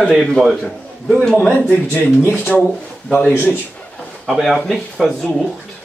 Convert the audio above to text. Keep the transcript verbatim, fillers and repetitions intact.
Leben wollte. Były momenty, gdzie nie chciał dalej żyć. Aber er hat nicht versucht,